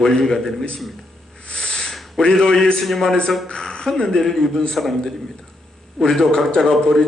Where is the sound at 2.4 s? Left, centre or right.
Centre.